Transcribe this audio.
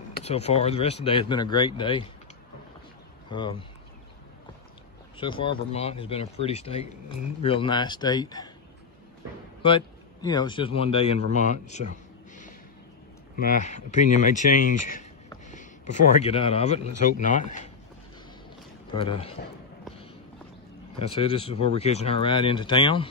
So far, the rest of the day has been a great day. So far, Vermont has been a pretty state, real nice state. But, you know, it's just one day in Vermont, so my opinion may change before I get out of it. Let's hope not. But I said, this is where we're catching our ride into town.